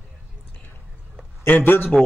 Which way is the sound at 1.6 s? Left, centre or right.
Left.